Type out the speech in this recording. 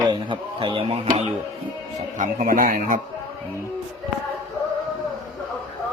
ยนะครับใครยังมองหาอยู่สอบถามเข้ามาได้นะครับ